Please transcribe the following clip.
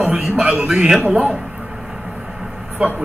You might as well leave him alone. Fuck with.